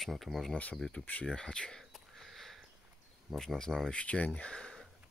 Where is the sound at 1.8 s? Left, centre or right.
Centre.